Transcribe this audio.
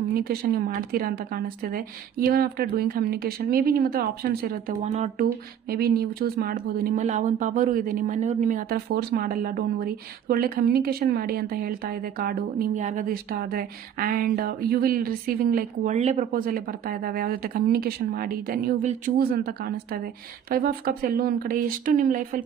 Communication ನೀವು ಮಾಡ್ತೀರಾ ಅಂತ ಕಾಣಿಸ್ತಿದೆ. Even after doing communication, maybe ನಿಮ್ಮ ಹತ್ರ ಆಪ್ಷನ್ಸ್ ಇರುತ್ತೆ, 1 or 2 may be ನೀವು ಚೂಸ್ ಮಾಡ್ಬೋದು. ನಿಮ್ಮಲ್ಲಿ ಆ ಒಂದು ಪವರು ಇದೆ. ನಿಮ್ಮ ಮನೆಯವ್ರು ನಿಮಗೆ ಆ ಥರ ಫೋರ್ಸ್ ಮಾಡಲ್ಲ, don't worry. ಒಳ್ಳೆ ಕಮ್ಯುನಿಕೇಷನ್ ಮಾಡಿ ಅಂತ ಹೇಳ್ತಾ ಇದೆ ಕಾರ್ಡು, ನೀವು ಯಾರಿಗಾದ್ರೂ ಇಷ್ಟ ಆದರೆ. And you will receiving like ಒಳ್ಳೆ ಪ್ರಪೋಸಲ್ಲೇ ಬರ್ತಾ ಇದ್ದಾವೆ. ಅವ್ರ ಜೊತೆ ಕಮ್ಯುನಿಕೇಷನ್ ಮಾಡಿ, then you will choose ಅಂತ ಕಾಣಿಸ್ತಾ ಇದೆ. Five of cups ಎಲ್ಲೋ ಒಂದು ಕಡೆ ಎಷ್ಟು ನಿಮ್ಮ ಲೈಫಲ್ಲಿ.